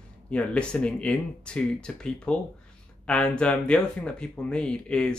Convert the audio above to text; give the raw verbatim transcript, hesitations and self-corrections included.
you know, listening in to, to people. And um, the other thing that people need is